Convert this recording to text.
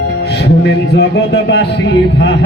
শুনেন জগৎবাসী।